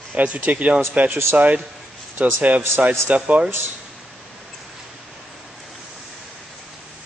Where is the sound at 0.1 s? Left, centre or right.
Right.